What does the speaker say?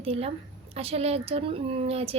দিলাম। আসলে একজন যে।